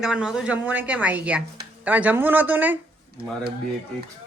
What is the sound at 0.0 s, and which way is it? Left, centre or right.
A woman's voice, centre.